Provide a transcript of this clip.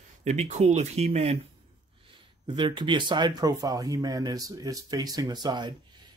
It'd be cool if He-Man, there could be a side profile He-Man is facing the side.